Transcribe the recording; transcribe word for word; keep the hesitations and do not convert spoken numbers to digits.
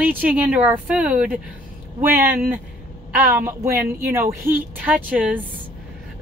Leaching into our food when, um, when, you know, heat touches.